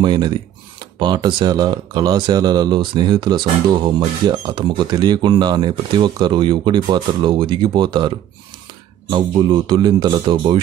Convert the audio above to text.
మైనది. పాఠశాల, కళాశాలలలో స్నేహితుల సందోహం మధ్య తమకు తెలియకుండానే ప్రతి ఒక్కరూ యువకుడి పాత్రలో ఒదిగిపోతారు. నవ్వులు, తుళ్ళింతలతో.